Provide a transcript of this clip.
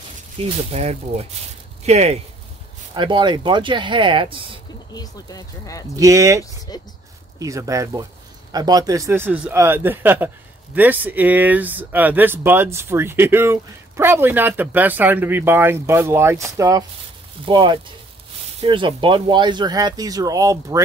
He's a bad boy. Okay. I bought a bunch of hats. He's looking at your hats. He's a bad boy. I bought this. This is this Bud's for you. Probably not the best time to be buying Bud Light stuff, but here's a Budweiser hat. These are all